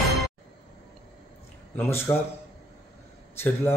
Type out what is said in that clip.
નમસ્કાર. છેલ્લા